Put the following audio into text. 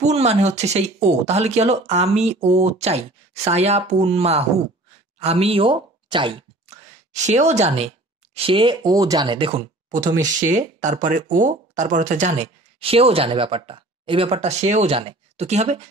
পুন মানে হচ্ছে সেই ও, তাহলে কি হলো? আমি ও চাই, সায়া পুন মাহু, আমি ও চাই। সেও জানে, সে ও জানে। দেখুন প্রথমে সে, তারপরে ও, তারপর হচ্ছে জানে, সেও জানে ব্যাপারটা, এই ব্যাপারটা সেও জানে। তো কি হবে?